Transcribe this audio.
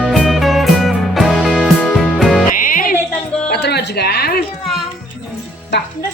பத்திரமா வச்சுக்க. வா.